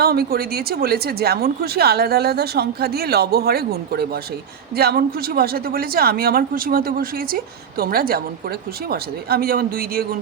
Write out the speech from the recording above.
আমি করে দিয়েছি। বলেছে যেমন খুশি আলাদা আলাদা সংখ্যা দিয়ে লব হরে গুণ করে বসাই। যেমন খুশি বসাতে বলেছে, আমি আমার খুশি মতো বসিয়েছি, তোমরা যেমন করে খুশি বসাতে। আমি যেমন 2 দিয়ে গুণ।